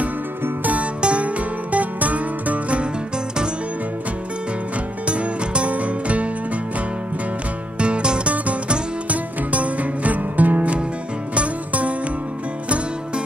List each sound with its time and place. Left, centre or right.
1.0 s music: right
5.0 s music: right
7.8 s music: right